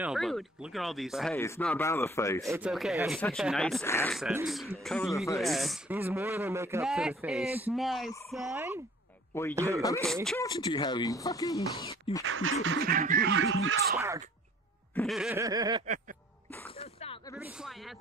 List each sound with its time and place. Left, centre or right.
0.0 s speech: centre
2.4 s speech: centre
9.3 s speech: centre
9.6 s snicker: centre
9.8 s speech: centre
12.3 s a sound: right
12.6 s speech: right
13.9 s snicker: centre
16.7 s a sound: centre
17.4 s speech: centre